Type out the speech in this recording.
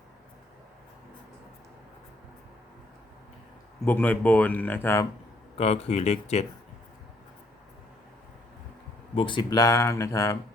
บวกหน่วยบนนะครับ ก็คือเลข 7 บวก 10 ล่างนะครับ